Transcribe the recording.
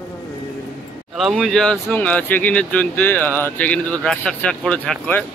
এলা মুই যাসুং চেক ইনের জন্যে, চেক ইনের জন্য রাখ চেক করে ঝাঁক কয়।